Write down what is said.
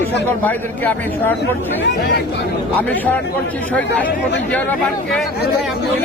সকল ভাইদেরকে আমি স্মরণ করছি। আমি স্মরণ করছি শহীদ রাষ্ট্রপতি জিয়াউর রহমানকে।